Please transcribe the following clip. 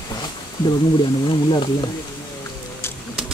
இந்த பக்கம் முடி, அந்த பக்கம் முள்ளா இருக்குல்ல.